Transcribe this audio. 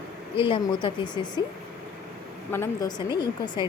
ఇలా మూత తీసేసి మనం దోశని ఇంకో సైడ్.